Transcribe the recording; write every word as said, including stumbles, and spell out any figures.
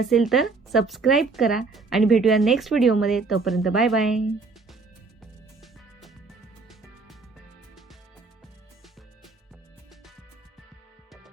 असेल तर सबस्क्राईब करा आणि भेटूया नेक्स्ट व्हिडिओमध्ये. तोपर्यंत बाय बाय.